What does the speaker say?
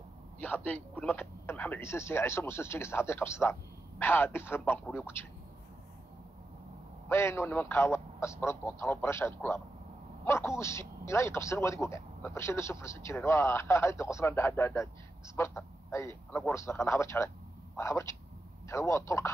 Iyo hadday ku nimanka Maxamed Ciise sheega, Ciise Muuse sheegaysa, hadday qabsadaan, maxaa different baan Kuuriya ku jira? Mayno nimankaa waa isbaran doontaan oo barashaa idinku laaban. Markuu uu Siilaanyo qabsan waa adigu ogaa ma farshay la soo fursan jireen, waa inta qoslaan dhaha dhaha dhaha isbarta ay anagu war isnaqaana. Habar Jecle waa Habar Jecle, waa tolka.